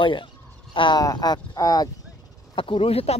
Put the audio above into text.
Olha, a coruja tá